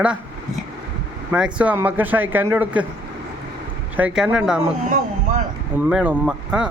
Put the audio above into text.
എടാ മാക്സോ, അമ്മക്ക് ഷൈക്കാന്റെ കൊടുക്ക്. ഷൈക്കാന്റെ ഉണ്ടോ അമ്മക്ക്? ഉമ്മയാണ് ഉമ്മ. ആ.